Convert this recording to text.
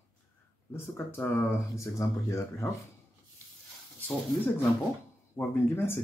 Let's look at this example here that we have. So in this example, we have been given